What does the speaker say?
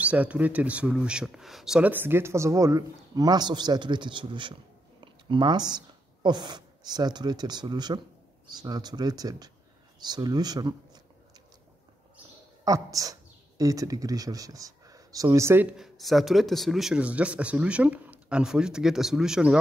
Saturated solution. So let's get first of all mass of saturated solution. Mass of saturated solution, saturated solution at 80 degrees Celsius. So we said saturated solution is just a solution, and for you to get a solution, you